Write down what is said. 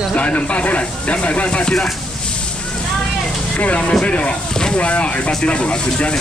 来200块来，200块百只啦。各位人无买著无？拢有来啊，会百只啦无啊，剩遮尔。